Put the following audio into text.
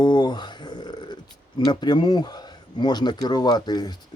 Напряму можна керувати.